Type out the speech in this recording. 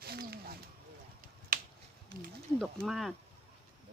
ดกมาก